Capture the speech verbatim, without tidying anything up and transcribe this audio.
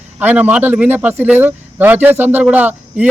ఆయన మాటలు వినే పరిస్థితి లేదు. దయచేసి అందరూ కూడా ఈ.